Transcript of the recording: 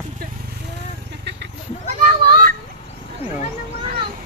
Ano?